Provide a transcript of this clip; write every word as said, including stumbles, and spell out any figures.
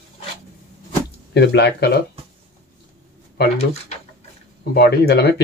இது black colour, பல்லு, பாடி இதெல்லாமே.